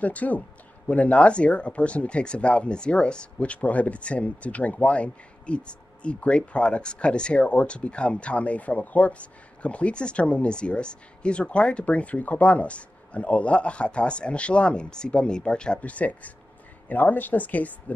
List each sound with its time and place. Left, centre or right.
0.0 s speech: left